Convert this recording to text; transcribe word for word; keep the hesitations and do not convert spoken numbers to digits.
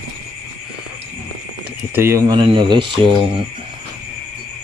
Ito yung ano niya guys, yung.